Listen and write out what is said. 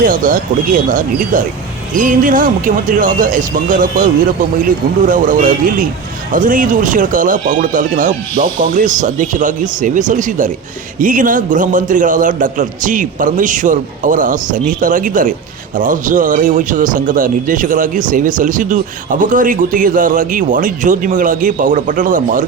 ಆದ ಕೊಡುಗೆಯನ್ನು ನೀಡಿದ್ದಾರೆ. ಈ ಹಿಂದಿನ ಮುಖ್ಯಮಂತ್ರಿಗಳಾದ ಎಸ್ ಬಂಗಾರಪ್ಪ, ವೀರಪ್ಪ ಮೊಯ್ಲಿ, ಗುಂಡೂರಾವ್ ಅವರ ಅವಧಿಯಲ್ಲಿ 15 ವರ್ಷಗಳ ಕಾಲ ಪಾವಗಡ ತಾಲೂಕಿನ ಬ್ಲಾಕ್ ಕಾಂಗ್ರೆಸ್ ಅಧ್ಯಕ್ಷರಾಗಿ ಸೇವೆ ಸಲ್ಲಿಸಿದ್ದಾರೆ. ಈಗಿನ ಗೃಹ ಮಂತ್ರಿಗಳಾದ ಡಾಕ್ಟರ್ ಜಿ ಪರಮೇಶ್ವರ್ ಅವರ ಸನ್ನಿಹಿತರಾಗಿದ್ದಾರೆ. ರಾಜ್ಯ ಅರೆವೈಶ್ಯದ ಸಂಘದ ನಿರ್ದೇಶಕರಾಗಿ ಸೇವೆ ಸಲ್ಲಿಸಿದ್ದು, ಅಬಕಾರಿ ಗುತ್ತಿಗೆದಾರರಾಗಿ, ವಾಣಿಜ್ಯೋದ್ಯಮಿಗಳಾಗಿ ಪಾವಗಡ ಪಟ್ಟಣದ.